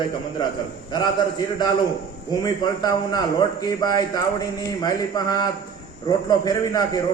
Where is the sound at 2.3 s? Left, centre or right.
Centre.